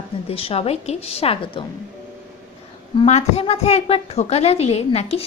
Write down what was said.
আপনাদের সবাইকে স্বাগতম। মাথায় মাথায় একবার ঠোকা লাগলে নাকি